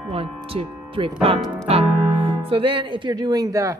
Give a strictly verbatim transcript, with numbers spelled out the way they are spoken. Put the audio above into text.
One, two, three, ba, ba. So then if you're doing the